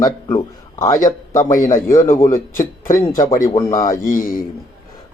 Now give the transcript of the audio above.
ఆయత్తమైన ఏనుగులు చిత్రించబడి ఉన్నాయి.